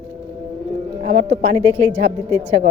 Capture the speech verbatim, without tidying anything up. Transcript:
আমার তো পানি দেখলেই ঝাঁপ দিতে ইচ্ছা করে।